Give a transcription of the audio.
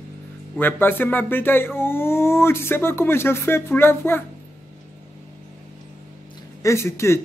Où est passée ma bétail? Oh, tu sais pas comment j'ai fait pour l'avoir. Et ce qui est